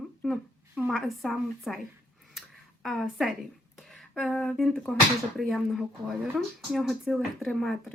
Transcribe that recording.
Ну, сам цей серію. Він такого дуже приємного кольору. У нього цілих 3 метри.